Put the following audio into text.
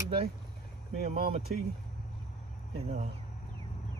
Today, me and Mama T, and.